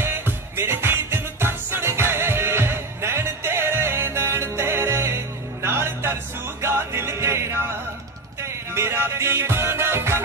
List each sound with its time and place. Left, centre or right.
0.0 s music: right